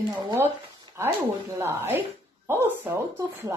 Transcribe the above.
You know what? I would like also to fly.